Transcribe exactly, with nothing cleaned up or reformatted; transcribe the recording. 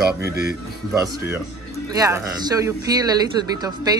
Taught me to eat bastilla. Yeah, so you peel a little bit of.